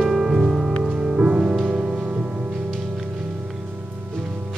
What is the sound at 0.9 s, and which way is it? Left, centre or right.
Music, right.